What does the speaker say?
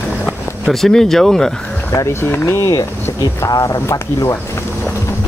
Dari sini jauh nggak? Dari sini sekitar 4 kiloan.